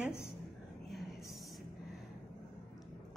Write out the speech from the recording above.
Yes. Yes.